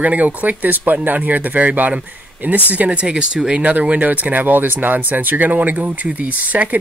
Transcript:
We're going to go click this button down here at the very bottom, and this is going to take us to another window. It's going to have all this nonsense. You're going to want to go to the second